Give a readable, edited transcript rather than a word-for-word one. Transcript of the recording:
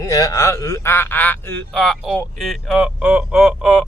เอออืออาอาอืออโอเอโอโอโอโอ